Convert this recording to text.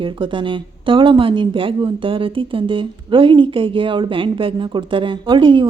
ಕೇಳ್ಕೊತಾನೆ. ತಗೊಳಮ್ಮ ನಿನ್ ಬ್ಯಾಗು ಅಂತ ರತಿ ತಂದೆ ರೋಹಿಣಿ ಕೈಗೆ ಅವಳು ಬ್ಯಾಂಡ್ ಬ್ಯಾಗ್ನ ಕೊಡ್ತಾರೆ. ಆಲ್ರೆಡಿ ನೀವು.